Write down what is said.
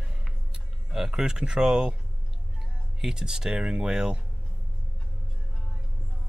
Cruise control, heated steering wheel.